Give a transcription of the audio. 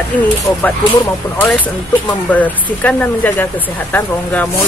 Ini obat kumur maupun oles untuk membersihkan dan menjaga kesehatan rongga mulut.